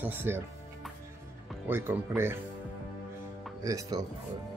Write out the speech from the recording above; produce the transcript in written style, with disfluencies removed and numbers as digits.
A hacer. Hoy compré esto.